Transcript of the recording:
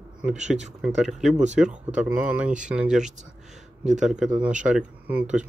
Напишите в комментариях. Либо сверху вот так, но она не сильно держится. Деталька эта на шарик. Ну, то есть.